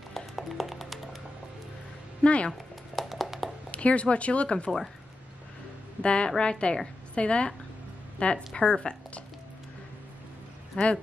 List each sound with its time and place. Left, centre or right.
0.4 s music: centre
2.2 s speech: left
2.5 s a sound: centre
3.7 s a woman's voice: left
6.0 s a woman's voice: left
10.8 s a woman's voice: left